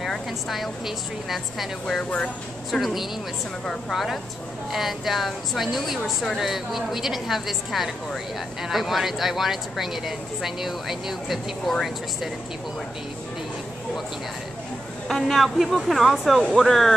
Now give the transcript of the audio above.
American style pastry, and that's kind of where we're sort of leaning with some of our product. And so I knew we were sort of, we didn't have this category yet, and I wanted to bring it in because I knew that people were interested and people would be looking at it. And now people can also order